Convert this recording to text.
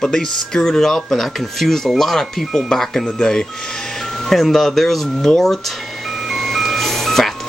But they screwed it up, and that confused a lot of people back in the day. And there's Wart. Fat.